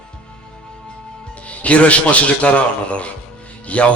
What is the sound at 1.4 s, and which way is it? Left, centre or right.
A man's voice, left.